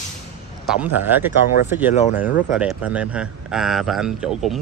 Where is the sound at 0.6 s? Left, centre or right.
Centre.